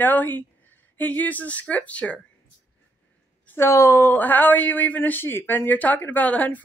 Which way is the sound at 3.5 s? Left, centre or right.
Left.